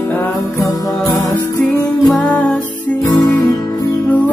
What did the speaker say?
Engkau pasti masih.